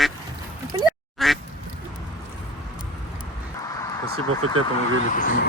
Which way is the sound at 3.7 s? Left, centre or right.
Centre.